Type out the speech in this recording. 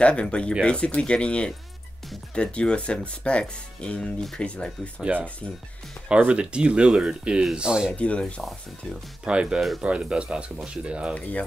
7, but you're basically getting it the D Rose 7 specs in the Crazy Light Boost 2016. However, the D Lillard is... Oh yeah, D Lillard's awesome too. Probably better, probably the best basketball shoe they have. Yeah.